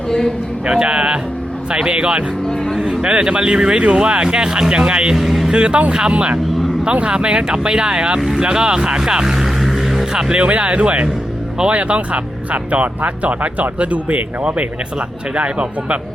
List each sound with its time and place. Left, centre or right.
0.6 s speech: right
5.1 s speech: centre
5.5 s speech: right
9.6 s vehicle: centre
10.1 s speech: centre
10.8 s speech: right